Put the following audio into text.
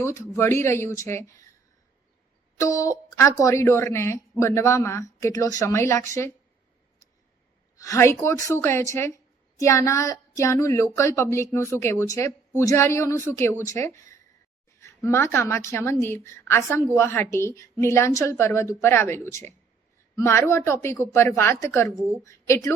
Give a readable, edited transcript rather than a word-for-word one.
Youth વળી રહ્યું છે, તો આ કોરિડોરને બનવામાં કેટલો સમય લાગશે? હાઈકોર્ટ શું કહે છે? ત્યાંનું લોકલ પબ્લિકનું શું કહેવું છે? પૂજારીઓનું શું કહેવું છે? મા કામાખ્યા મંદિર આસામ ગુવાહાટી નીલાંચલ પર્વત ઉપર આવેલું છે. મારું આ ટોપિક ઉપર વાત કરવું એટલું.